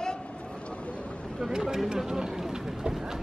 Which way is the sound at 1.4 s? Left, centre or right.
Centre.